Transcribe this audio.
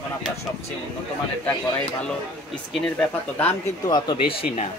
আপনার সবচেয়ে উন্নত মানেরটা করাই ভালো। স্কিনের ব্যাপার তো, দাম কিন্তু অত বেশি না।